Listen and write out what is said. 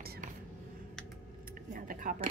Now the copper.